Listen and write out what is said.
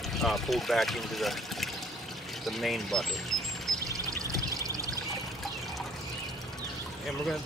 Pulled back into the main bucket. And we're going to